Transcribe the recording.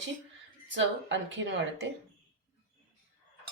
चव आणखीन वाढते.